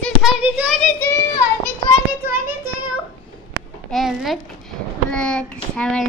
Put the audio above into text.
It's 2022! Happy 2022! And look, 7.